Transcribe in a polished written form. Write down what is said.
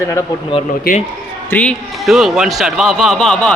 நட போட்டுன்னு வரணும். Okay, 3 2 1 start. வா வா வா வா.